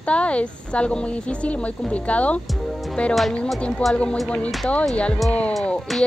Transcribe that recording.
Es algo muy difícil, muy complicado, pero al mismo tiempo algo muy bonito y